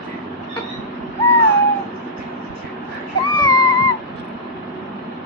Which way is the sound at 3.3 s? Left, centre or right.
Centre.